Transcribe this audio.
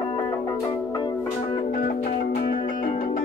(no speech)